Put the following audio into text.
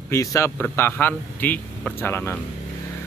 Bisa bertahan di perjalanan.